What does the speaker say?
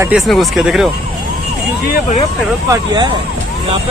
में घुस के देख रहे हो, क्योंकि ये बढ़िया फेवरेट पार्टी है यहाँ पे।